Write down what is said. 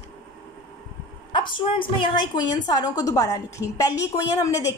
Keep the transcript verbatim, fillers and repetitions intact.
अब स्टूडेंट्स, मैं यहाँ इक्वेशन सारों को दोबारा लिख रही हूँ। पहली इक्वेशन हमने देखी।